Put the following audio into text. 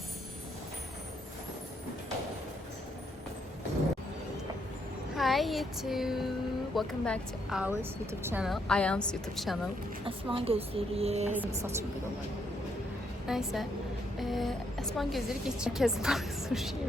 Hi YouTube. Welcome back to our YouTube channel. Ayam's YouTube channel. Əsman gözləri. Saçım bir olar. Neyse. Əsman gözləri geç. Herkes bak sushi.